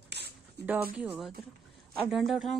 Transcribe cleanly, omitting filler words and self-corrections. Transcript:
Doggy होगा उधर। अब डंडा उठाऊं।